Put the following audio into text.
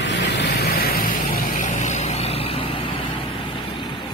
(no speech)